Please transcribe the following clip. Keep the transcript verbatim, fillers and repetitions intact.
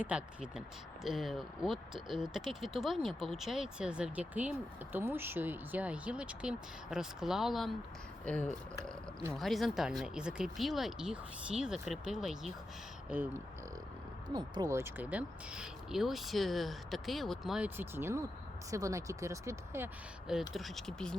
Так квітне. Е, От е, таке квітування виходить завдяки тому, що я гілочки розклала е, ну, горизонтально і закріпила їх всі, закріпила їх е, ну, проволочкою. Да? І ось е, таке от маю цвітіння. Ну, це вона тільки розквітає, е, трошечки пізніше.